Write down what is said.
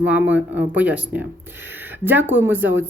Вами пояснює. Дякуємо за.